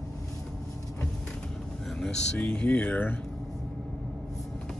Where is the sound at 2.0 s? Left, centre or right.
Centre.